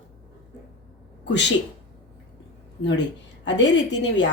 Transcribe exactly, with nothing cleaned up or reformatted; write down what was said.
ಖುಷಿ ನೋಡಿ. ಅದೇ ರೀತಿ ನೀವು.